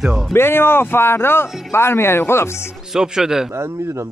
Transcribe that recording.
بریم آقا، فردا برمیگردیم. خدافظ. صبح شده. من می‌دونم.